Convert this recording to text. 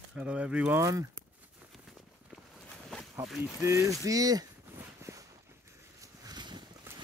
Hello everyone. Happy Thursday.